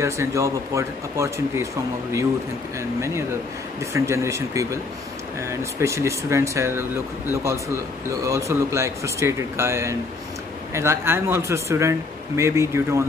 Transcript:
And job opportunities from our youth and many other different generation people, and especially students have also look like frustrated guy, and I'm also a student, maybe due to.